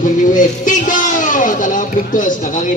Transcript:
Bingo! 2 puntos. Nakangiti.